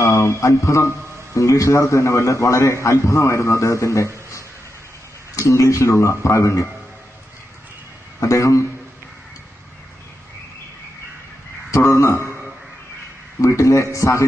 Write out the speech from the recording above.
അത്ഭുതം, ഇംഗ്ലീഷുകാർക്ക് തന്നെ വളരെ അത്ഭുതമായിരുന്നു അദ്ദേഹത്തിന്റെ ഇംഗ്ലീഷിലുള്ള പ്രാവീണ്യം. അദ്ദേഹം തുടർന്ന് വീട്ടിലെ സാഹചര്യം.